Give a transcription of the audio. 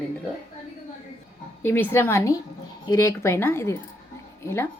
ఇందులో ఈ మిశ్రమాన్ని ఈ రేకు పైన ఇది ఇలా.